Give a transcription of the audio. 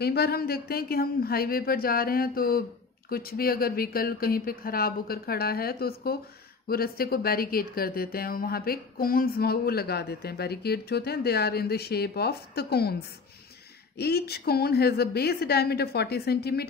कई बार हम देखते हैं कि हम हाईवे पर जा रहे हैं तो कुछ भी अगर व्हीकल कहीं पे ख़राब होकर खड़ा है तो उसको वो रास्ते को बैरिकेड कर देते हैं, वहाँ पे कोन्स वो लगा देते हैं। बैरिकेड जो होते हैं they are in the shape of the cones. Each cone has a base diameter 40 cm.